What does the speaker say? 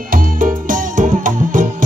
(no speech)